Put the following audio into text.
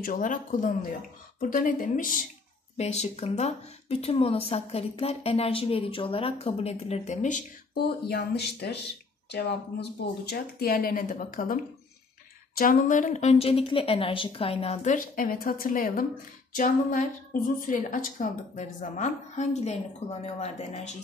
Olarak kullanılıyor. Burada ne demiş? B şıkkında bütün monosakkaritler enerji verici olarak kabul edilir demiş. Bu yanlıştır. Cevabımız bu olacak. Diğerlerine de bakalım. Canlıların öncelikli enerji kaynağıdır. Evet, hatırlayalım. Canlılar uzun süreli aç kaldıkları zaman hangilerini kullanıyorlardı enerji?